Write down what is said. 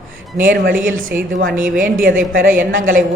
நேர் வழியில் செய்து வா. நீ வேண்டியதை பெற எண்ணங்களை.